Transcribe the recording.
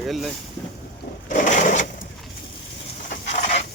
गेले.